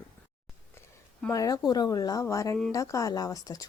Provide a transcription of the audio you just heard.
മഴ കുറവുള്ള വരണ്ട കാലാവസ്ഥ.